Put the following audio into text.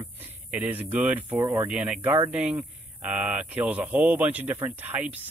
It is good for organic gardening, kills a whole bunch of different types